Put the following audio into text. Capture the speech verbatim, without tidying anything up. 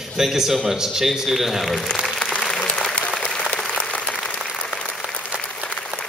Thank you so much. James Newton Howard.